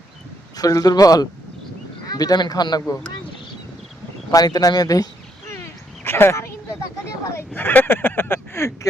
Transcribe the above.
শরীর দুর্বল, ভিটামিন খাওয়ান লাগবো। পানিতে নামিয়ে দেই। কিন্তু ধাক্কা দিয়ে।